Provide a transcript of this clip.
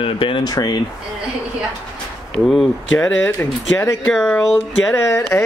An abandoned train. Yeah. Ooh, get it, get it, girl, get it.